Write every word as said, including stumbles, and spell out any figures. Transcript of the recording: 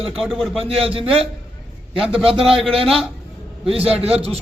కట్టుబడి పనిచేయాల్సిందే. ఎంత పెద్ద నాయకుడైనా విజయసాయి గారు చూసుకో.